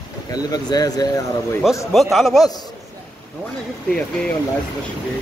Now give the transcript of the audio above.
اكلفك زيها زي اي عربية. بص بص، تعالى بص. هو أنا شفت هي في إيه ولا عايز تخش في إيه؟